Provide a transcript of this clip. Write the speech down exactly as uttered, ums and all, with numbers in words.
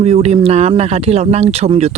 วิวริมน้ำนะคะ ที่เรานั่งชมอยู่